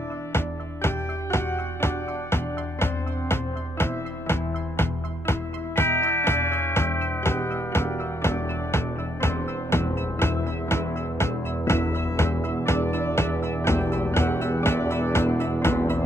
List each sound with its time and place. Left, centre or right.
0.8 s music: left